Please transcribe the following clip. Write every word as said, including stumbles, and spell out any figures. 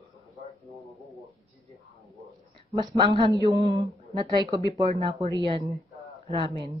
Mas maanghang yung na-try ko before na Korean ramen.